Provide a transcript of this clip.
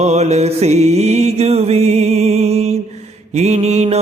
வாழ செய்குவீர். இனி.